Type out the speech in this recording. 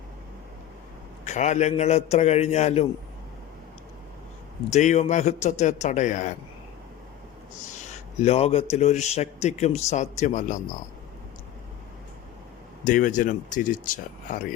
കാലങ്ങൾ എത്ര കഴിഞ്ഞാലും ദൈവമഹത്വത്തെ തടയാൻ ലോകത്തിലൊരു ശക്തിക്കും സാധ്യമല്ലെന്ന് ദൈവജനം തിരിച്ച് അറിയാം.